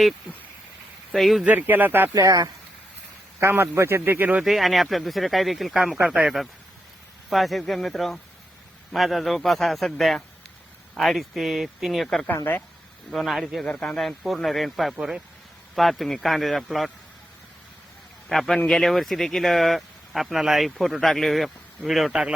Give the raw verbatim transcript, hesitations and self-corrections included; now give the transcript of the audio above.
चा यूज जर केला तर आपल्या कामात बचत देखील होते आणि आपल्या दुसरे काही देखील काम करता येतात. पहा शेतकरी मित्र, माझा जवळपास हा सध्या अडीच ते तीन एकर कांदा आहे, दोन अडीच एकर कांदा आहे आणि पूर्ण रेन पाईपवर आहे. पहा तुम्ही कांद्याचा प्लॉट. तर आपण गेल्या वर्षी देखील अ, आपणाला एक फोटो टाकले, व्हिडिओ टाकला.